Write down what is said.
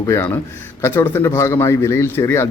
രൂപയാണ്. കച്ചവടത്തിന്റെ ഭാഗമായി വിലയിൽ ചെറിയ